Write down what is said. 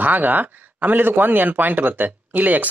ಭಾಗ. ಆಮೇಲೆ ಇದಕ್ಕೆ ಒಂದು ಎಂಡ್ ಪಾಯಿಂಟ್ ಇರುತ್ತೆ. ಇಲ್ಲಿ ಎಕ್ಸ್.